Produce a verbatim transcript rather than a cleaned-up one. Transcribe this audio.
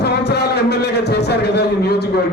సంవత్సరాలు ఎమ్మెల్యేగా చేశారు కదా ఈ నియోజకవర్గం.